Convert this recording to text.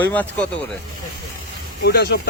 ওই মাছ কত করে? ওইটা সব।